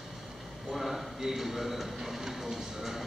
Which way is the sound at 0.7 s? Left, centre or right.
Centre.